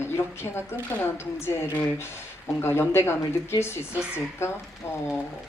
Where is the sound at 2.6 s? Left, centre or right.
Left.